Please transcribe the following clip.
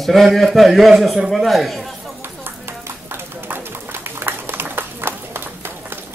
Antra vieta Juozas Urbanavičius.